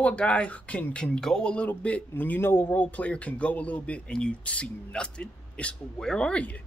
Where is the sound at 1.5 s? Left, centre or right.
Left.